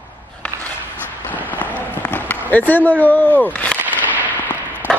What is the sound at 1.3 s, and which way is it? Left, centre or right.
Run, left.